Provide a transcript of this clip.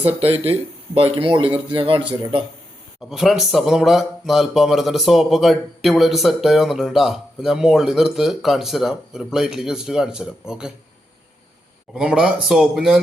സെറ്റായിട്ട് ബാക്കി മുകളിൽ നിർത്തി ഞാൻ കാണിച്ചു തരാം കേട്ടോ. അപ്പോൾ ഫ്രണ്ട്സ്, അപ്പോൾ നമ്മുടെ നാൽപ്പാമരത്തിന്റെ സോപ്പൊക്കെ അടിപൊളിയായിട്ട് സെറ്റായി വന്നിട്ടുണ്ട് കേട്ടോ. അപ്പോൾ ഞാൻ മുകളിൽ നിർത്ത് കാണിച്ചു തരാം, ഒരു പ്ലേറ്റിലേക്ക് വെച്ചിട്ട് കാണിച്ചു തരാം. ഓക്കെ, അപ്പോൾ നമ്മുടെ സോപ്പ് ഞാൻ